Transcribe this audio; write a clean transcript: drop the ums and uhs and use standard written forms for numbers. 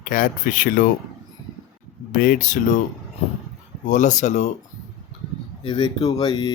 Cat ఫిష్లు, బేడ్స్లు, వలసలు ఇవి ఎక్కువగా ఈ.